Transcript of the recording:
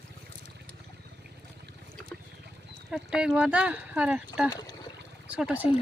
একটাই গদা আর একটা ছোট চিংড়ি।